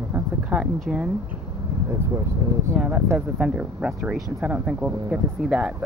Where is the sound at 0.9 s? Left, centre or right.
Centre.